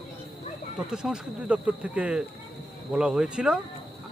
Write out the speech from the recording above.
তথ্য সংস্কৃতি দপ্তর থেকে বলা হয়েছিল।